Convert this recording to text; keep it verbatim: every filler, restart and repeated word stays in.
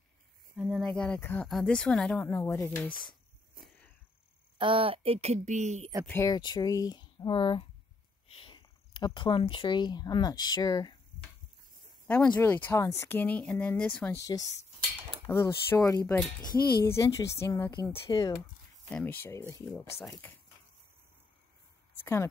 And then I got a, uh, this one, I don't know what it is. Uh, it could be a pear tree or a plum tree. I'm not sure. That one's really tall and skinny, and then this one's just a little shorty, but he's interesting looking too. Let me show you what he looks like. It's kind of